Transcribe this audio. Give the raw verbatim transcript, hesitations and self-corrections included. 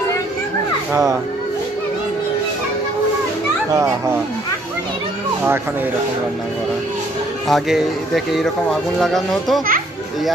হ্যাঁ হ্যাঁ হ্যাঁ এখন এইরকম রান্নাঘর। আগে দেখে এইরকম আগুন লাগানো হতো। এই।